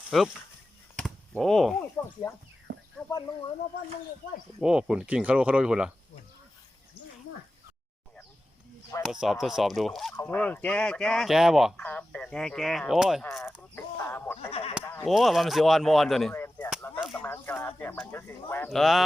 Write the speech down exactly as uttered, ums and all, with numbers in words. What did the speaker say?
ฮึบ โอ้ โอ้ยฟังเสียง มาฟันมึงหน่อยมาฟันมึงฟัน โอ้ผุนกิ่งคาโรคาโรอยู่พุ่นล่ะ ทดสอบทดสอบดู โอ้แกแก แกบ่ แกแก โอ้ย โอ้ยว่ามันสิอ่อนบ่อ่อนตัวนี้ เออ